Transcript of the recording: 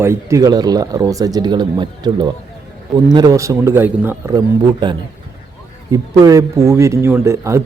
White കളറുള്ള റോസാ ചെടികൾ മറ്റുള്ളവ. 1.5 വർഷം കൊണ്ട് കായ്ക്കുന്ന റംബൂട്ടാൻ ഇപ്പോഴേ പൂ വിരിഞ്ഞുകൊണ്ട് അത്.